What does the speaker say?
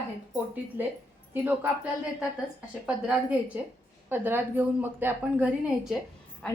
आहेत पोटीतले, ती लोक आपल्याला देतातच. असे पदरात घ्यायचे, पदरात घेऊन मग ते आपण घरी न्यायचे. आणि